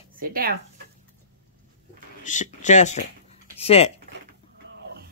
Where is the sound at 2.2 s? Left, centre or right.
Centre.